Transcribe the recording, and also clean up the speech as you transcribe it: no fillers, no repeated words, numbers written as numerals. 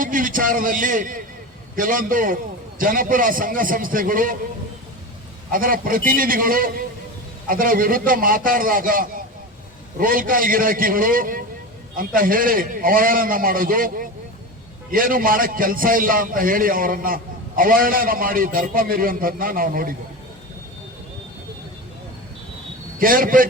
ವಿಚಾರದಲ್ಲಿ ಕೆಲವೊಂದು ಜನಪರ ಸಂಘ ಸಂಸ್ಥೆಗಳು, ಅದರ ಪ್ರತಿನಿಧಿಗಳು ಅದರ ವಿರುದ್ಧ ಮಾತಾಡಿದಾಗ ರೋಲ್ ಕಾಲ್ ಗಿರಾಕಿಗಳು ಅಂತ ಹೇಳಿ ಅವಹೇಳನ ಮಾಡೋದು, ಏನು ಮಾಡಕ್ ಕೆಲಸ ಇಲ್ಲ ಅಂತ ಹೇಳಿ ಅವರನ್ನ ಅವಹೇಳನ ಮಾಡಿ ದರ್ಪ ಮೆರೆಯುವಂತದನ್ನ ನಾವು ನೋಡಿದ್ದೇವೆ. ಕೆಆರ್ಪೇಟೆ.